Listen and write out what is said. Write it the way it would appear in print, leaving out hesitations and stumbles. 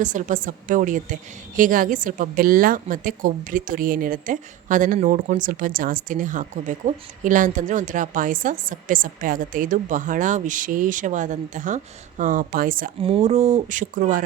ಸ್ವಲ್ಪ ಸಪ್ಪೆ ಹೊಡೆಯುತ್ತೆ. ಹೀಗಾಗಿ ಸ್ವಲ್ಪ ಬೆಲ್ಲ ಮತ್ತು ಕೊಬ್ಬರಿ ತುರಿ ಏನಿರುತ್ತೆ ಅದನ್ನು ನೋಡ್ಕೊಂಡು ಸ್ವಲ್ಪ ಜಾಸ್ತಿನೇ ಹಾಕ್ಕೋಬೇಕು. ಇಲ್ಲ ಅಂತಂದರೆ ಒಂಥರ ಪಾಯಸ ಸಪ್ಪೆ ಸಪ್ಪೆ ಆಗುತ್ತೆ. ಇದು ಬಹಳ ವಿಶೇಷವಾದಂತಹ ಪಾಯಸ. 3 ಶುಕ್ರವಾರ.